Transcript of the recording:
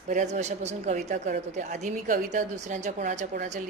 बऱ्याच वर्षापासून कविता करत होते. आधी मी कविता दुसऱ्यांच्या कोणाच्या कोणाच्या.